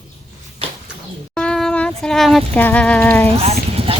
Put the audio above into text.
Salamat, salamat guys.